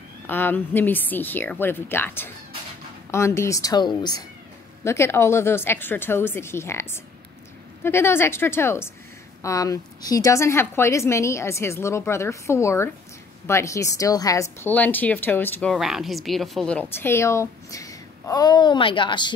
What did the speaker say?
Let me see here. What have we got on these toes? Look at all of those extra toes that he has. Look at those extra toes. He doesn't have quite as many as his little brother Ford, but he still has plenty of toes to go around. His beautiful little tail. Oh my gosh.